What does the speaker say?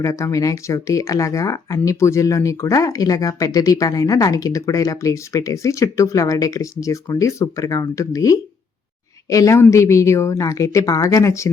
వ్రతం, వినాయక చవితి అలాగా అన్ని పూజల్లోని కూడా ఇలాగా పెద్ద దీపాలైనా దాని కింద కూడా ఇలా ప్లేట్స్ పెట్టేసి చుట్టూ ఫ్లవర్ డెకరేషన్ చేసుకోండి, సూపర్గా ఉంటుంది. ఎలా ఉంది వీడియో? నాకైతే బాగా నచ్చింది.